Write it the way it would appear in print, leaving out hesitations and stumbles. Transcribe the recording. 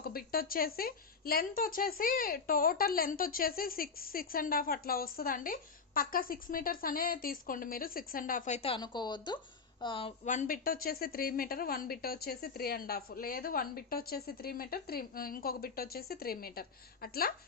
ఒక బిట్ వచ్చేసి లెంత్ వచ్చేసి టోటల్ లెంత్ వచ్చేసి 6, 6.5 అట్లా వస్తుందండి. పక్కా 6 మీటర్స్ అనే తీసుకోండి మీరు, 6.5 అయితే అనుకోవద్దు. వన్ బిట్ వచ్చేసి 3 metre, one bit వచ్చేసి 3.5, లేదు వన్ బిట్ వచ్చేసి 3 మీటర్, ఇంకొక బిట్ వచ్చేసి 3 మీటర్ అట్లా.